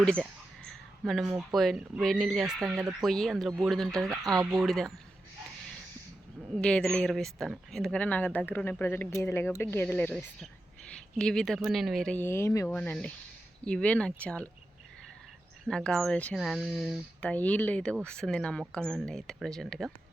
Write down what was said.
బూడిద మనము వేడి నీళ్ళు చేస్తాం కదా పొయ్యి, అందులో బూడిద ఉంటుంది కదా, ఆ బూడిద గేదెలు ఎరువిస్తాను. ఎందుకంటే నాకు దగ్గర ఉన్న ప్రజెంట్ గేదెలే కాబట్టి గేదెలు ఎరువిస్తాను. ఇవి తప్ప నేను వేరే ఏమి ఇవ్వనండి. ఇవే నాకు చాలు. నాకు కావాల్సినంత ఈల్డ్ అయితే వస్తుంది నా మొక్కల నుండి అయితే ప్రజెంట్గా.